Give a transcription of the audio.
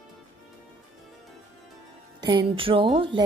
Then draw